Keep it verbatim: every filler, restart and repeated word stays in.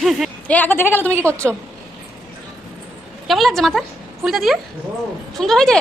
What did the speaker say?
এই একবার দেখে গেল তুমি কি করছো। কেমন লাগছে মাথায় ফুলটা দিয়ে? সুন্দর হয়েছে।